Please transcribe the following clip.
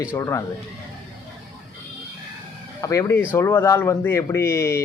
சொல்கிறோம் அது. அப்போ எப்படி சொல்வதால் வந்து எப்படி